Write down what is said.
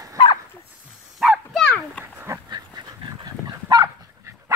Down.